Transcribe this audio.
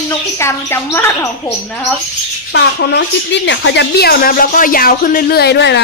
นกพิการประจำบ้านของผมนะครับ ปากของน้องจิตลิศเนี่ยเขาจะเบี้ยวนะครับแล้วก็ยาวขึ้นเรื่อยๆด้วยนะ